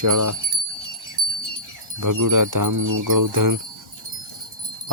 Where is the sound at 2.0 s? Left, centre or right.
Right.